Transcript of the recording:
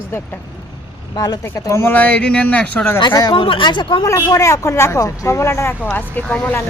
একটা ভালো থেকে তো। কমলা এডি নেন না 100 টাকা। আচ্ছা কমলা, আচ্ছা কমলা পরে, এখন রাখো। কমলাটা রাখো, আজকে কমলা।